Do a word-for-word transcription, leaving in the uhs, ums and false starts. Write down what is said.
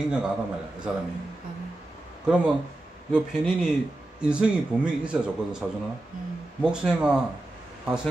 굉장히 강하단 말이야, 이 사람이. 음. 그러면 요 편인이 인성이 분명히 있어야 좋거든, 사주는. 음. 목생화, 화생.